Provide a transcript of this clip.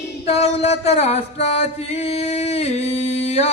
दौलत राष्ट्राची.